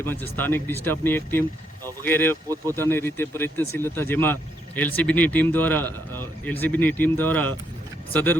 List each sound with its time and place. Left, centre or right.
0.0 s speech: centre